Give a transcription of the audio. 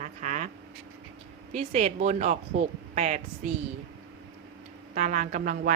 นะคะ พิเศษบนออก 6 8 4 ตารางกำลังวัน